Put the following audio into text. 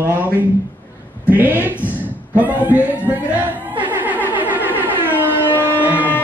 Army. Biggs! Come on, Biggs, bring it up.